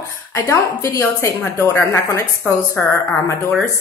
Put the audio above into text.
I don't videotape my daughter. I'm not going to expose her. My daughter's